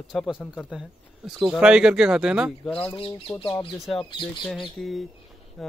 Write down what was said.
अच्छा पसंद करते हैं। इसको फ्राई करके खाते हैं ना? गराडू को तो आप जैसे आप देखते हैं कि।